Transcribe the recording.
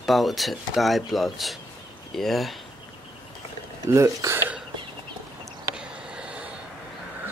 About die blood. Yeah. Look.